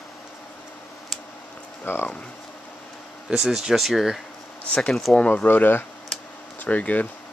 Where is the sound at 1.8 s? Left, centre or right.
Left.